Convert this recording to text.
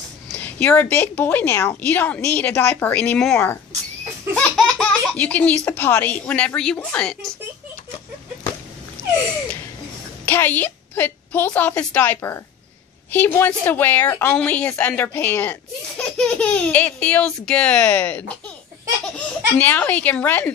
You're a big boy now. You don't need a diaper anymore. You can use the potty whenever you want. Caillou pulls off his diaper. He wants to wear only his underpants. It feels good. Now he can run.